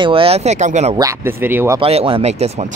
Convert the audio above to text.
Anyway, I think I'm going to wrap this video up. I didn't want to make this one